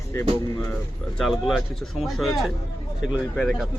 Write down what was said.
এবং জালগুলো কিছু সমস্যা হয়েছে, সেগুলো রিপেয়ারের কাজ।